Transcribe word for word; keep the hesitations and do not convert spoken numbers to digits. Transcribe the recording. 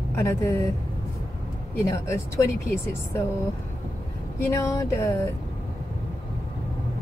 Another, you know, it's twenty pieces. So, you know, the.